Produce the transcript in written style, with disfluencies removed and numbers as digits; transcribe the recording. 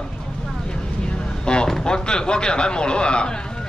哦，我叫人来摸落啊啦。